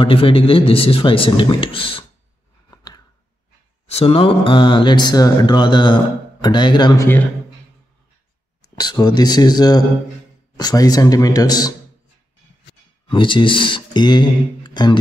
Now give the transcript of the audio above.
45 degrees, this is 5 centimeters. So now let's draw the diagram here. So this is 5 centimeters, which is A, and